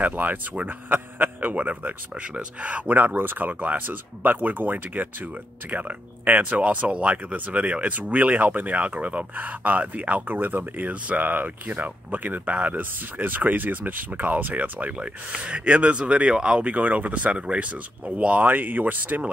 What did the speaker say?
Headlights. We're not, whatever the expression is. We're not rose-colored glasses, but we're going to get to it together. And so also like this video. It's really helping the algorithm. The algorithm is, looking as bad as crazy as Mitch McConnell's hands lately. In this video, I'll be going over the Senate races, why your stimulus